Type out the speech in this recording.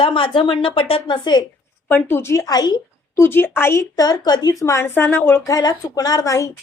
माझं म्हणणं पटत नसेल, पण तुझी आई तर कधीच माणसांना ओळखायला चुकणार नाही.